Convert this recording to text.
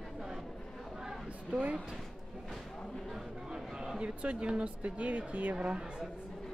Стоит 999 евро.